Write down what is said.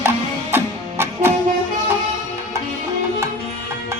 (no speech)